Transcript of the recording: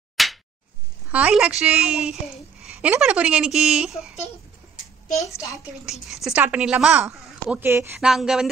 Hi Lakshay, என்ன பண்ண போறீங்க இன்னைக்கு? ஸ்டார்ட் பண்ணிடலாமா? ஓகே, நாங்கள் வந்து.